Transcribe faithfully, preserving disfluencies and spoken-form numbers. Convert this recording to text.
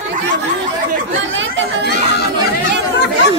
Los lentes no lo dejan.